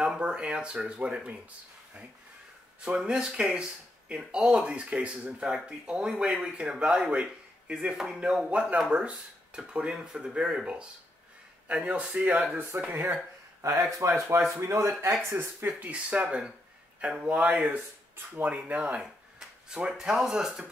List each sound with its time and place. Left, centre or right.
0.0 s speech: centre
2.8 s speech: centre
12.9 s speech: right
15.2 s speech: right
15.9 s speech: right
19.4 s a sound: centre
19.9 s speech: centre